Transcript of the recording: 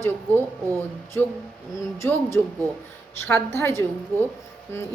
যোগ্য ও যোগযোগ্য, স্বাধ্যায়যোগ্য।